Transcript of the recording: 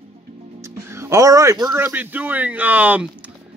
All right, we're going to be doing